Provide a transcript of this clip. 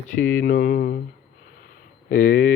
ছিনু। এ।